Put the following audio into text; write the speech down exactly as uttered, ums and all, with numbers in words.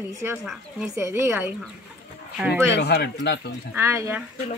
Deliciosa, ni se diga, dijo. No pues, quiero dejar el plato, dice. Ah, ya.